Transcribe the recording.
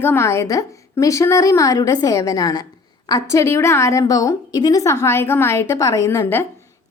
മിഷണറിമാരുടെ സേവനമാണ്. അച്ചടിയുടെ ആരംഭവും ഇതിന് സഹായകമായിട്ട് പറയുന്നുണ്ട്.